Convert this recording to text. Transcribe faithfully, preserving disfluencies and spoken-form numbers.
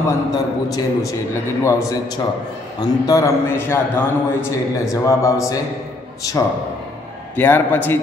અંતર પૂછેલું છે એટલે કેટલું આવશે? છ. અંતર હંમેશા ધન હોય છે એટલે જવાબ આવશે છ. ત્યાર પછી.